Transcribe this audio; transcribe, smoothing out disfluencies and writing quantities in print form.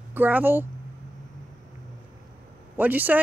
Gravel? What'd you say?